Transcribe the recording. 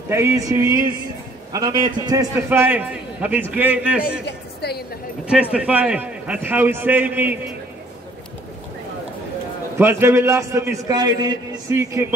That he is who he is, and I'm here to testify of his greatness and testify as how he saved me. For I was very lost and misguided, seeking.